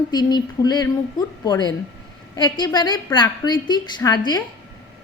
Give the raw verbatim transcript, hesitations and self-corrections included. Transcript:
তিনি ফুলের মুকুট পরেন। একেবারে প্রাকৃতিক সাজে।